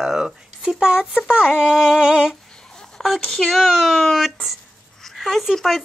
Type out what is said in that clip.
Seapod Safari. Oh, cute. Hi, Seapod.